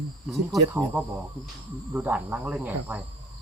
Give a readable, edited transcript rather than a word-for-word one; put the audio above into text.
มีคน 17 เฒ่ามาบอกอยู่ด้านหลังเลยแงกไป